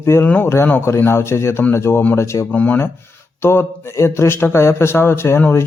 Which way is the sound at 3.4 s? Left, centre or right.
Left.